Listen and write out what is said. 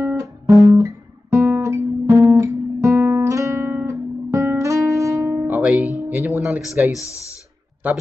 Okay, yan yung unang licks guys. Tapos